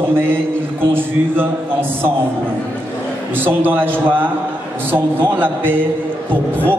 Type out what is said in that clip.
Ils conjuguent ensemble. Nous sommes dans la joie, nous sommes dans la paix pour.